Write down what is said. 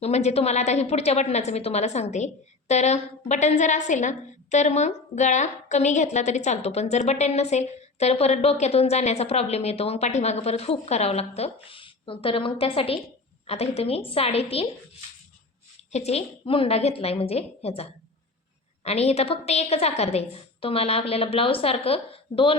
म्हणजे तुम्हाला आता हे पुढच्या बटनाचं मी तुम्हाला सांगते. तर बटन जर असेल ना तर मग गळा कमी घेतला तरी चालतो, पण जर बटन नसेल तर परत डोक्यातून जाण्याचा प्रॉब्लेम येतो, मग पाठीमागं परत हुक करावं लागतं. तर मग त्यासाठी आता इथं मी 3.5 ह्याची मुंडा घेतला आहे, म्हणजे ह्याचा. आणि इथं फक्त एकच आकार द्यायचा तुम्हाला, आपल्याला ब्लाऊजसारखं दोन.